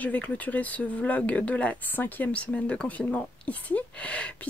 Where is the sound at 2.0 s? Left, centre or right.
Left.